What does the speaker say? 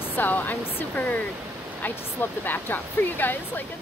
So I just love the backdrop for you guys. Like, it's